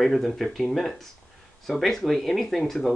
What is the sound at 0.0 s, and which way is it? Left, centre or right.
Speech, centre.